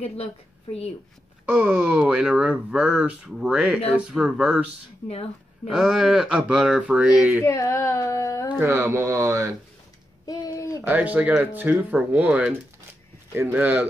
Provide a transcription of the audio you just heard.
Good look for you. Oh, and a reverse rare. No. It's reverse. No. No. A Butterfree. Let's go. Come on. I actually got a 2 for 1 in the.